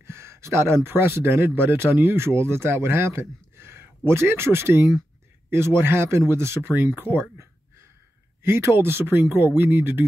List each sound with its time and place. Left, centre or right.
0.0 s speech: right